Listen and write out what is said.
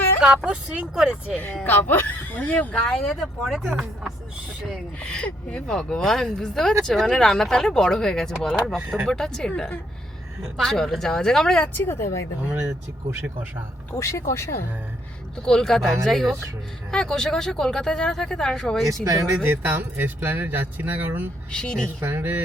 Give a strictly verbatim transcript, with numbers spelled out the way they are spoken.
কাপড় শ্রিঙ্ক করেছে। কাপড়। ওই যে গায়ে তো পরে তো ছোট হয়ে গেছে। হে ভগবান, বুঝতে পারছো, মানে রান্না তাহলে বড় হয়ে গেছে, বলার বক্তব্যটা হচ্ছে এটা। চলো যাওয়া যাক। আমরা যাচ্ছি কোথায় ভাই? আমরা যাচ্ছি কোষে কষা। কোষে কষা? হ্যাঁ। তো কলকাতার, যাই হোক। হ্যাঁ, কোষে কষা কলকাতায় যারা থাকে তারা সবাই চিনতে এসপ্ল্যানেডে পারবে। যেতাম, এসপ্ল্যানেডে যাচ্ছি না কারণ সিঁড়ি। এসপ্ল্যানেডে।